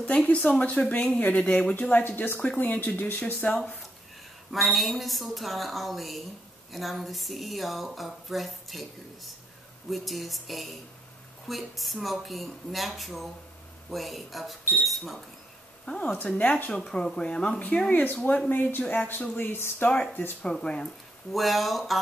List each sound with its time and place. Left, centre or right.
0.0 s speech: left
1.8 s speech: left
3.4 s speech: centre
4.5 s speech: centre
15.8 s speech: centre
16.1 s speech: left
16.8 s speech: centre; by 19.7 s left
19.8 s speech: centre
21.3 s speech: centre